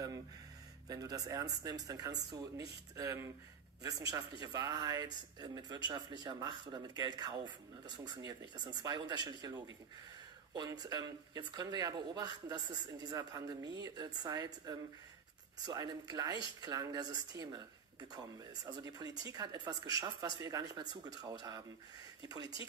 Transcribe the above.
Wenn du das ernst nimmst, dann kannst du nicht wissenschaftliche Wahrheit mit wirtschaftlicher Macht oder mit Geld kaufen. Ne? Das funktioniert nicht. Das sind zwei unterschiedliche Logiken. Und jetzt können wir ja beobachten, dass es in dieser Pandemiezeit zu einem Gleichklang der Systeme gekommen ist. Also die Politik hat etwas geschafft, was wir ihr gar nicht mehr zugetraut haben. Die Politik